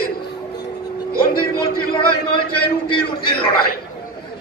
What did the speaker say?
মন্দির মসজিদ লড়াই নয়, চাই রুটি রুটির লড়াই।